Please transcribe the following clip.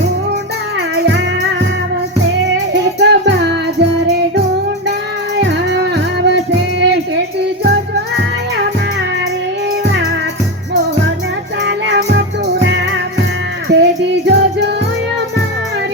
ઢૂંઢાયા આવશે. એક બાજરે ઢૂંઢાયા આવશે. તેથી જોજો અમારી વાત, મોહન ચાલ્યા મથુરામાં. તેથી જોજો.